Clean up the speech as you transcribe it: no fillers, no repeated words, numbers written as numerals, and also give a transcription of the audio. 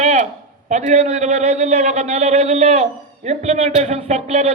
15-20 రోజుల్లో, ఒక నెల రోజుల్లో ఇంప్లిమెంటేషన్ సర్క్యులర్.